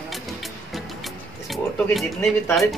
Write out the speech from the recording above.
इस फोटो की जितनी भी तारीफ।